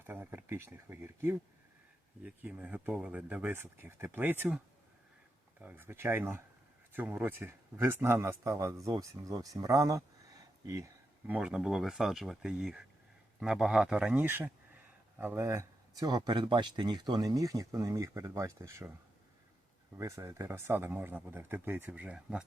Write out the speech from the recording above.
Партенокарпічних огірків, які ми готували для висадки в теплицю. Так, звичайно, в цьому році весна настала зовсім зовсім рано і можна було висаджувати їх набагато раніше, але цього передбачити ніхто не міг передбачити, що висадити розсаду можна буде в теплиці вже на